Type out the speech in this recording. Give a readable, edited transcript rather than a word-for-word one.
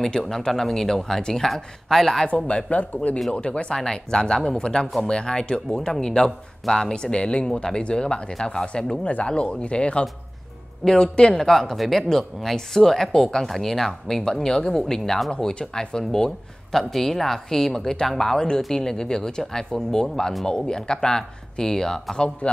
20 triệu 550 nghìn đồng hàng chính hãng. Hay là iPhone 7 Plus cũng đã bị lộ trên website này, giảm giá 11% còn 12 triệu 400 nghìn đồng. Và mình sẽ để link mô tả bên dưới, các bạn có thể tham khảo xem đúng là giá lộ như thế hay không. Điều đầu tiên là các bạn cần phải biết được ngày xưa Apple căng thẳng như thế nào. Mình vẫn nhớ cái vụ đình đám là hồi trước iPhone 4. Thậm chí là khi mà cái trang báo ấy đưa tin lên cái việc cái chiếc iPhone 4 bản mẫu bị ăn cắp ra thì à không, là.